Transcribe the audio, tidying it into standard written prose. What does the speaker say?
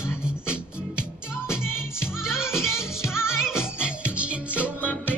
Don't think twice. She told my